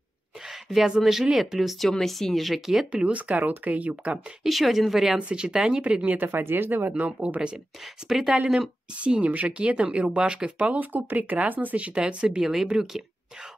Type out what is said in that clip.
Вязаный жилет плюс темно-синий жакет плюс короткая юбка. Еще один вариант сочетаний предметов одежды в одном образе. С приталенным синим жакетом и рубашкой в полоску прекрасно сочетаются белые брюки.